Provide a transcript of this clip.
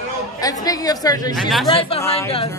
And speaking of surgery, she's right behind us.